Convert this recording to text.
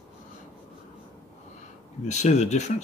Can you see the difference?